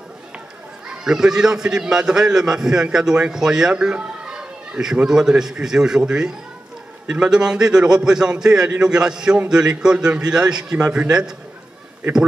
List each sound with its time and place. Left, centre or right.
0.8 s a man's voice: centre